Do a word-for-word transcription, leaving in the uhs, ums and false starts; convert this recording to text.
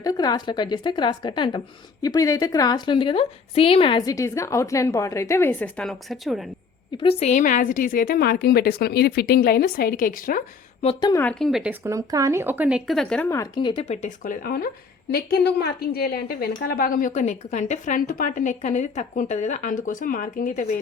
క్రాస్లో cut చేస్తే cross cut అంటాం. ఇప్పుడు ఇదైతే క్రాస్లో ఉంది కదా, same as it ఈస్గా అవుట్లైన్ బార్డర్ అయితే వేసేస్తాను. ఒకసారి చూడండి. ఇప్పుడు same as it ఈస్గా అయితే మార్కింగ్ పెట్టేసుకున్నాం. ఇది ఫిట్టింగ్ లైన్, సైడ్కి ఎక్స్ట్రా మొత్తం మార్కింగ్ పెట్టేసుకున్నాం. కానీ ఒక నెక్ దగ్గర మార్కింగ్ అయితే పెట్టేసుకోలేదు, అవునా? నెక్ ఎందుకు మార్కింగ్ చేయాలి అంటే వెనకాల భాగం యొక్క నెక్ కంటే front part neck అనేది తక్కువ ఉంటుంది కదా, అందుకోసం మార్కింగ్ అయితే.